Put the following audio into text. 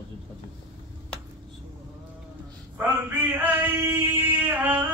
فبأي.